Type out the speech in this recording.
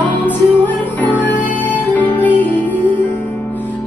To.